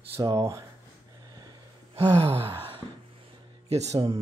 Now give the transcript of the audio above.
So, get some